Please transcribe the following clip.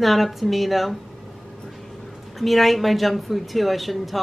Not up to me though. I mean, I eat my junk food too. I shouldn't talk.